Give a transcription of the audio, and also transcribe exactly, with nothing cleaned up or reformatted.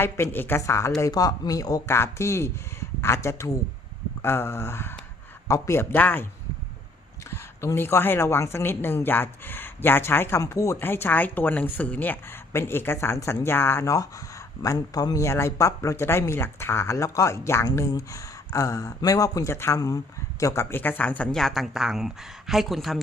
ให้เป็นเอกสารเลยเพราะมีโอกาสที่อาจจะถูกเอ่อ เอาเปรียบได้ ตรงนี้ก็ให้ระวังสักนิดนึงอย่า อย่าใช้คำพูดให้ใช้ตัวหนังสือเนี่ยเป็นเอกสารสัญญาเนาะมันพอมีอะไรปั๊บเราจะได้มีหลักฐานแล้วก็อีกอย่างหนึ่ง เอ่อไม่ว่าคุณจะทำเกี่ยวกับเอกสารสัญญาต่างๆ ให้คุณทำ